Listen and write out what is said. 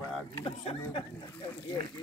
Bayağı bir üstüne gidiyor.